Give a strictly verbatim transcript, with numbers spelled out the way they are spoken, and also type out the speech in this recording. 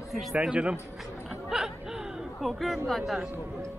Sen canım. Korkuyorum zaten.